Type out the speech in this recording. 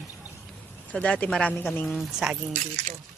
So dati marami kaming saging dito.